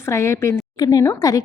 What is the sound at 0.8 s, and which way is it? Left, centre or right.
Speech, left.